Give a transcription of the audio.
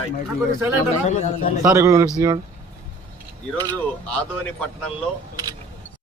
Sir, ఇక్కడ కనిపిస్తుంది చూడండి. ఈరోజు ఆదోని పట్టణంలో.